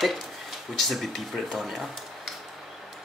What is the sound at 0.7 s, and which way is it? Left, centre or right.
Speech, centre.